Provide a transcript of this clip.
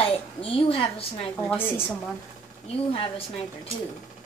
You have a sniper too. Oh, I see someone. You have a sniper too.